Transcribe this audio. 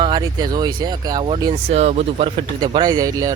આ રીતે જ હોય છે કે આ ઓડિયન્સ બધું પરફેક્ટ રીતે ભરાઈ જાય એટલે.